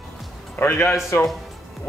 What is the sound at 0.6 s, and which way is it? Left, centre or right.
Speech, left.